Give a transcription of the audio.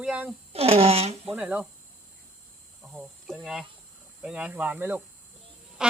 ยัง บนไหนแล้ว โอ้โห เป็นไง เป็นไง หวานไหมลูก?